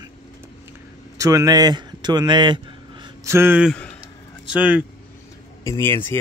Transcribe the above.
Two in there, two in there, two, two in the ends here.